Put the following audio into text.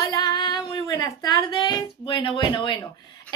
Hola, muy buenas tardes. Bueno.